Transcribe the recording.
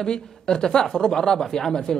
ارتفع في الربع الرابع في عام.